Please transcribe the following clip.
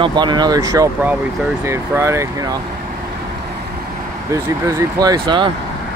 Jump on another show probably Thursday and Friday, you know. Busy, busy place, huh?